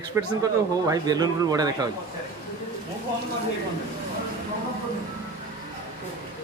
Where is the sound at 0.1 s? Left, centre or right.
Centre.